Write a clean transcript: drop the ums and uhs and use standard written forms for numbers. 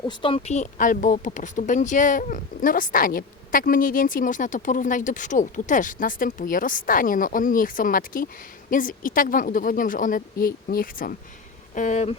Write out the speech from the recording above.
Ustąpi albo po prostu będzie no, rozstanie. Tak mniej więcej można to porównać do pszczół. Tu też następuje rozstanie. No, oni nie chcą matki, więc i tak Wam udowodnią, że one jej nie chcą.